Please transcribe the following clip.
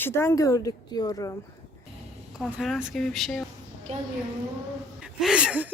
Karşıdan gördük diyorum. Konferans gibi bir şey. Gel ya.